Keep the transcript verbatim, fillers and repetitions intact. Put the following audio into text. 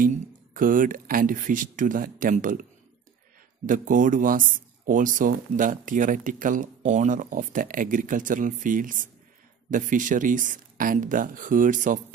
Curd and fish to the temple. The god was also the theoretical owner of the agricultural fields, the fisheries and the herds of.